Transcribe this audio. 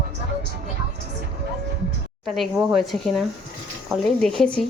দেখবো হয়েছে কিনা, অলরেডি দেখেছি।